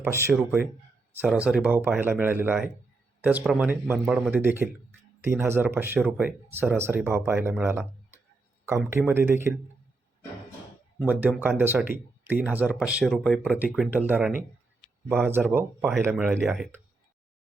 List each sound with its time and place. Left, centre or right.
0.0 s speech: centre
11.0 s speech: centre